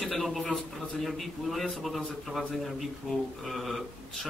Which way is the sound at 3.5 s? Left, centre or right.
Centre.